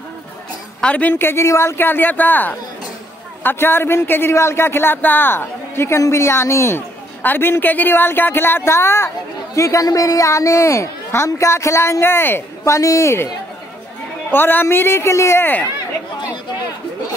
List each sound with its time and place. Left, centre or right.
0.7 s a woman's voice: centre
1.1 s speech: left
9.6 s a woman's voice: left
14.3 s speech: left